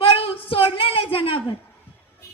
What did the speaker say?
पळू सोडलेले जनावर.